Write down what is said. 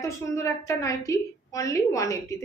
এত সুন্দর একটা নাইটি অনলি 180-তে।